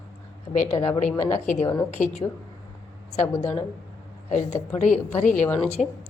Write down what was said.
Better આપણે એમાં નાખી દેવાનું, ખીચું સાબુદાણા આવી રીતે ભરી ભરી લેવાનું છે.